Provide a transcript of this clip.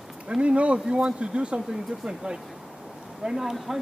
Let me know if you want to do something different. Like right now I'm trying.